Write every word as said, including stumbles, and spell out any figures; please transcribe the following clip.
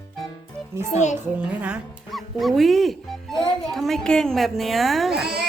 มีเสาธงด้วยนะ อุ้ย ทำไมเก่งแบบเนี้ย